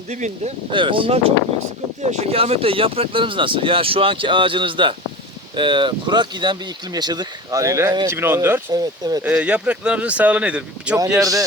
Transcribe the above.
Dibinde. Evet. Ondan çok büyük sıkıntı yaşıyoruz. Peki Ahmet Bey, yapraklarımız nasıl? Yani şu anki ağacınızda kurak giden bir iklim yaşadık haliyle 2014. Evet. Yapraklarımızın sağlığı nedir? Birçok Yani yerde.